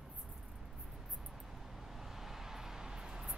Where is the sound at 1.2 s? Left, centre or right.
Centre.